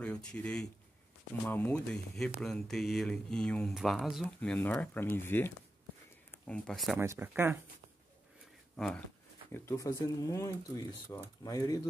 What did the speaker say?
Eu tirei uma muda e replantei ele em um vaso menor para mim ver. Vamos passar mais para cá. Ó, eu tô fazendo muito isso, ó. A maioria